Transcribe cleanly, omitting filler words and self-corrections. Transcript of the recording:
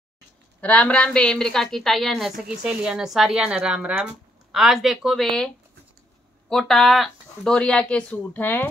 राम राम बे, मेरी काकी ताइयां ने, सगी सहेलियां ने, सारियां ने राम राम। आज देखो बे, कोटा डोरिया के सूट हैं।